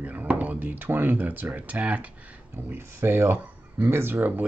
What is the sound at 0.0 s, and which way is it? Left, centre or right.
Speech, right.